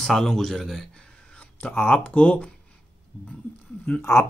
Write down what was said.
सालों गुजर गए। तो आपको आप।